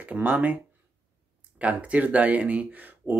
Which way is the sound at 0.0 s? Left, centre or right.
Right.